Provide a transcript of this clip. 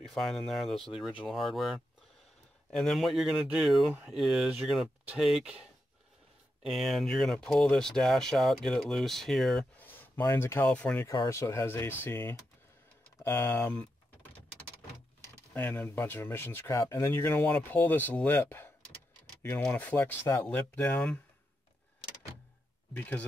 Be fine in there. Those are the original hardware. And then what you're going to do is you're going to take and you're going to pull this dash out, get it loose here. Mine's a California car, so it has AC. And a bunch of emissions crap. And then you're going to want to pull this lip. You're going to want to flex that lip down because